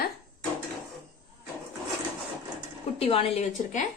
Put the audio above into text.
குட்டி வானொலி வச்சிருக்கேன்.